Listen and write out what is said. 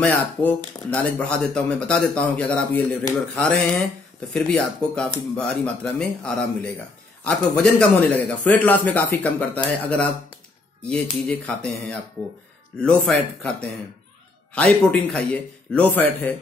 मैं आपको नॉलेज बढ़ा देता हूं, मैं बता देता हूं कि अगर आप ये रेगुलर खा रहे हैं तो फिर भी आपको काफी भारी मात्रा में आराम मिलेगा, आपका वजन कम होने लगेगा, फैट लॉस में काफी कम करता है अगर आप ये चीजें खाते हैं। आपको लो फैट खाते हैं, हाई प्रोटीन खाइए, लो फैट है।